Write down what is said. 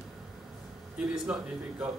It is not difficult.